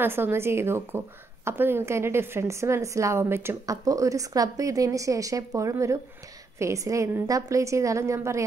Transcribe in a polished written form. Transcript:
മാസം ഒന്ന് ചെയ്ത് നോക്കൂ. അപ്പോൾ നിങ്ങൾക്ക് അതിന്റെ ഡിഫറൻസ് മനസ്സിലാവാൻ പറ്റും. അപ്പോൾ ഒരു സ്ക്രബ് ചെയ്തതിന് ശേഷം എപ്പോഴും ഒരു ഫേസിൽ എന്ത് അപ്ലൈ ചെയ്താലും ഞാൻ പറയാം.